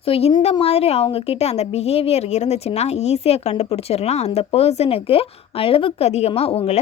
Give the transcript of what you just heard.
So இந்த மாதிரி அவங்கக்கிட்ட அந்த பிஹேவியர் இருந்துச்சுன்னா ஈஸியாக கண்டுபிடிச்சிடலாம் அந்த பர்சனுக்கு அளவுக்கு அதிகமாக உங்களை.